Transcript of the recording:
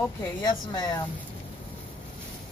Okay, yes, ma'am.